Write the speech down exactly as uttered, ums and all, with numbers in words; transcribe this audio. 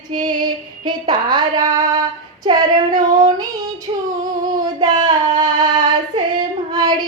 છે. હે તારા ચરણોની છું દાસ માડી.